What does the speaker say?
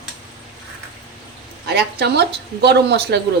আর 1 চামচ গরম মশলা গুঁড়ো।